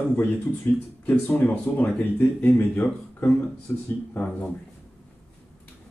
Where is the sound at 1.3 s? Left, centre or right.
Left.